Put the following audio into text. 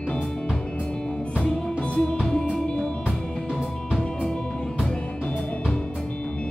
It seemed to be okay until regret.